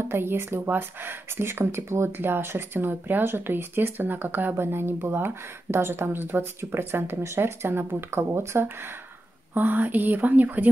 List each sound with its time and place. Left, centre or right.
0.0 s speech: right